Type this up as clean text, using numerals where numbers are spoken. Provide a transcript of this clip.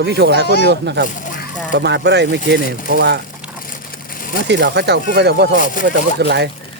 มีโชคหลายคนอยู่นะครับ จ้ะ ประมาทบ่ได้ไม่เกนี่เพราะว่า บางทีเราเขาเจ้าผู้เขาเจ้าบ่ท้อผู้เขาเจ้าบ่ขึ้นหลาย